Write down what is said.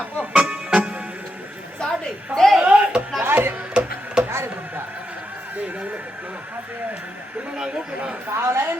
சாப்பிடு. டேய், யாரு யாரு கூப்பிட்டா? டேய், நான் உன்னை கூப்பிட்டேனா? உன்னை நான் கூப்பிட்டேனா? காவலன்.